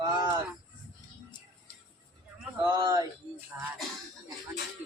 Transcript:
5, 6।